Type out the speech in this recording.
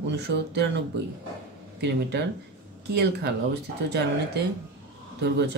1993 kilometre. Kiel খাল অবস্থিত জার্মানিতে, দৈর্ঘ্য।